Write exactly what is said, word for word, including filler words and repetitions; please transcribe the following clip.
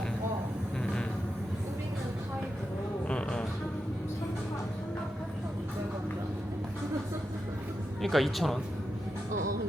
응, 응, 응. 꾸미는 타입으로 응, 응. 삼만 팔천이백 원이야. 그러니까 이천 원. 어, 어.